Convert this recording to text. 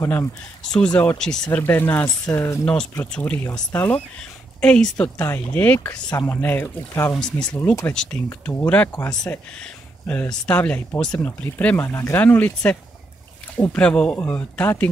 Nam suze oči, svrbe nas, nos procuri i ostalo. E isto taj lijek, samo ne u pravom smislu luk, već tinktura koja se stavlja i posebno priprema na granulice, upravo ta